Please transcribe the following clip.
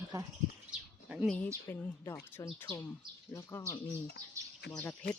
นะคะ อันนี้เป็นดอกชวนชม แล้วก็มี บอระเพ็ด